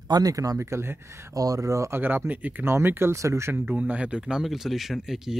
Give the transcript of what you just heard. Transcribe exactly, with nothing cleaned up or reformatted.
Uneconomical है। और अगर आपने इकोनॉमिकल सोल्यूशन ढूंढना है तो इकोनॉमिकल सोल्यूशन एक ये।